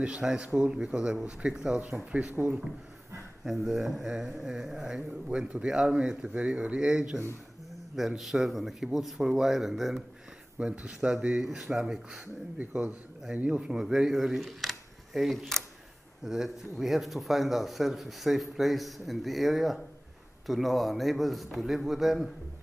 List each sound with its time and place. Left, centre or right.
0.2 s speech: centre
3.4 s speech: centre
8.2 s speech: centre
10.6 s speech: centre
12.5 s speech: centre
13.7 s speech: centre
16.3 s speech: centre